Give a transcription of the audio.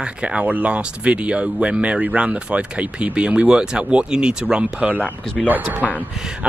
Back at our last video when Mary ran the 5K PB and we worked out what you need to run per lap because we like to plan. And